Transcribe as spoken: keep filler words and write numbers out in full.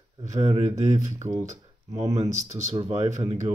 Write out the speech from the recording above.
Very difficult moments to survive and go.